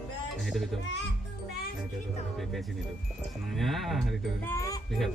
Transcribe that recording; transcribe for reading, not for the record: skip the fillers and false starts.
Nah itu. Nah itu ada bensin itu. Senangnya itu. Lihat.